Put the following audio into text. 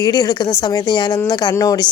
Video എടുക്കുന്ന സമയത്ത് ഞാനൊന്ന് കണ്ണോടിച്ച്.